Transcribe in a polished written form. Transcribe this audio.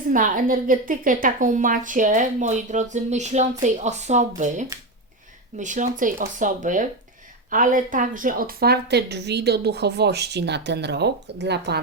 Energetykę taką macie, moi drodzy, myślącej osoby, ale także otwarte drzwi do duchowości na ten rok dla